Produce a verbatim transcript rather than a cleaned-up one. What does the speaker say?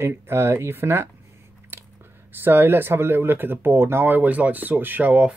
uh, Ethernet. So let's have a little look at the board. Now I always like to sort of show off